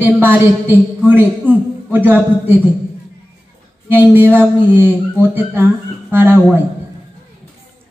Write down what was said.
Mbarete kyre'ỹ ojoapytépe ñaiméva guive ko tetã Paraguáipe.